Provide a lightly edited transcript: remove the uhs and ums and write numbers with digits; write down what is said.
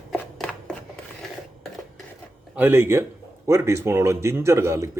അതിലേക്ക് 1 ടീസ്പൂണോളം ginger garlic.